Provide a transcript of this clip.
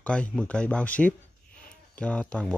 Cây, 10 cây bao ship cho toàn bộ.